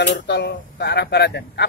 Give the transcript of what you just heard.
Jalur tol ke arah barat dan.